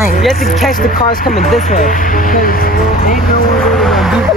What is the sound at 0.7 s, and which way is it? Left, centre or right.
Speech, left.